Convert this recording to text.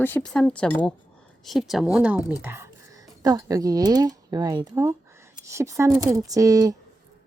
13.5, 10.5 나옵니다. 또 여기 이 아이도 13cm.